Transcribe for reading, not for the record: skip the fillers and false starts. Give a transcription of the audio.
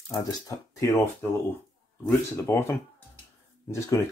I just tear off the little roots at the bottom. I'm just going to